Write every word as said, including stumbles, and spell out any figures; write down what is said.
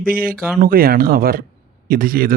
ദീപയെ കാണുകയാണ് അവർ. ഇത് ചെയ്തത്.